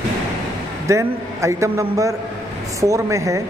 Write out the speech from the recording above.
Then item number 4 में है।